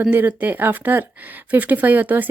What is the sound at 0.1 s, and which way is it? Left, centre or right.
Speech, right.